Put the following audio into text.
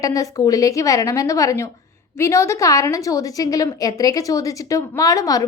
പെട്ടെന്ന് സ്കൂളിലേക്ക് വരണമെന്ന് പറഞ്ഞു. വിനോദ് കാരണം ചോദിച്ചെങ്കിലും എത്രയൊക്കെ ചോദിച്ചിട്ടും മാളു.